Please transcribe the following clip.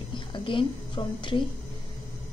Again from 3.